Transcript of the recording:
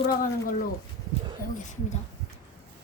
돌아가는 걸로 해보겠습니다.